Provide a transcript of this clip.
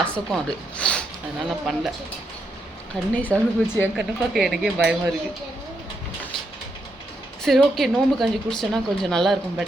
கசக்கும் அது, அதனால் நான் பண்ணல. கண்ணே சார்ந்து போச்சு. என் கண்ணை பார்க்க எனக்கே பயமாக இருக்குது. சரி ஓகே, நோம்பு கஞ்சி குடிச்சோன்னா கொஞ்சம் நல்லாயிருக்கும்.